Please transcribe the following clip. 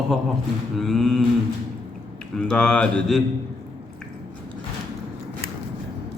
എന്താ രുചി.